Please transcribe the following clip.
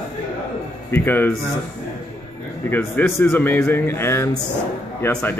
Because this is amazing, and yes, I